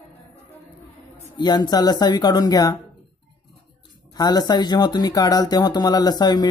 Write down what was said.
यांचा लसावी काढून घ्या. हा लसावी जेव्हा तुम्ही काढाल तेव्हा तुम्हाला लसावी मिळेल.